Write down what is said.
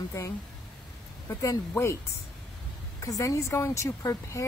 But then wait, because then he's going to prepare.